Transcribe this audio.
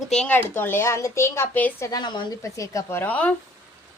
தேங்காய் எடுத்தோம் இல்லையா, அந்த தேங்காய் பேஸ்ட்டை தான் நம்ம வந்து இப்போ சேர்க்க போகிறோம்.